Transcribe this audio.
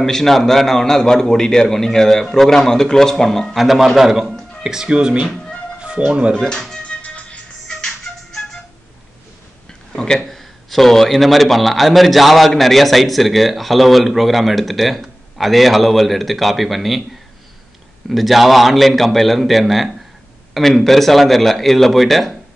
மிஷினாக இருந்தால் என்ன ஆகும்னா அது பாட்டுக்கு ஓடிட்டே இருக்கும். நீங்கள் ப்ரோக்ராமை வந்து க்ளோஸ் பண்ணணும், அந்த மாதிரி தான் இருக்கும். Excuse me, phone வருது. ஓகே, ஸோ இந்த மாதிரி பண்ணலாம். அது மாதிரி ஜாவாவுக்கு நிறையா சைட்ஸ் இருக்குது. Hello world program எடுத்துகிட்டு அதே ஹலோ வேர்ல்டு எடுத்து காப்பி பண்ணி இந்த ஜாவா ஆன்லைன் கம்பைலர்னு தேடினேன். ஐ மீன் பெருசாலாம் தெரில. இதில் போயிட்டு